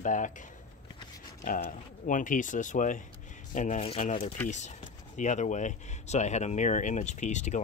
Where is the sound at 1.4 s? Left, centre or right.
Left.